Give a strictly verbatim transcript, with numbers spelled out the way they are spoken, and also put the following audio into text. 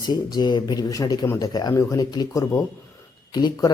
যে verification ID কেমন দেখায়। আমি ওখানে ক্লিক করব। ক্লিক করার।